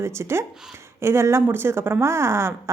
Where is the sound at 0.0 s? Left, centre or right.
Right.